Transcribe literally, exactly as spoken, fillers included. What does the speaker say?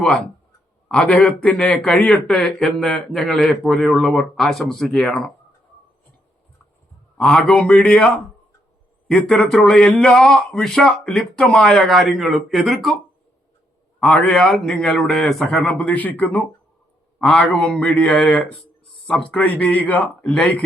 അദ്ദേഹത്തിന് കഴിയട്ടെ എന്ന് ഞങ്ങളെ പോലെയുള്ളവർ ആശംസിക്കുകയാണ്. ആഗമം മീഡിയ ഇത്തരത്തിലുള്ള എല്ലാ വിഷലിപ്തമായ കാര്യങ്ങളും എതിർക്കും. ആകയാൽ നിങ്ങളുടെ സഹകരണം പ്രതീക്ഷിക്കുന്നു. ആഗമം മീഡിയയെ സബ്സ്ക്രൈബ് ചെയ്യുക, ലൈക്ക്.